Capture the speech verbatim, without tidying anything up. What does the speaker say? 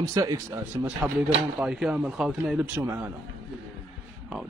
خمسة XL، سما صحاب les grandes tailles كامل خاوتنا يلبسوا معانا.